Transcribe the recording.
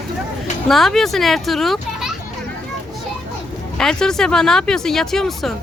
Ne yapıyorsun Ertuğrul? Ertuğrul Sefa, ne yapıyorsun? Yatıyor musun?